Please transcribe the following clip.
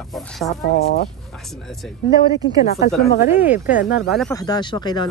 شاطور. أحسن اتاي. لا ولكن كان عقل في المغرب كان عندنا 4011 وقيله.